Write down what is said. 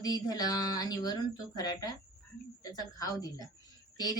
दिधला आणि वरून तो खराटा त्याचा घाव दिला. ते.